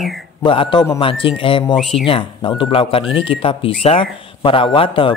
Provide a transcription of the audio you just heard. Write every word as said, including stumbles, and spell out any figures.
atau memancing emosinya. Nah, untuk melakukan ini kita bisa merawat